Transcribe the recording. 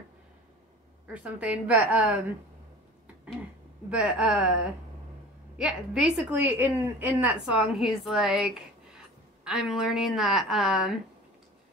Or something, but yeah, basically in that song he's like, I'm learning that.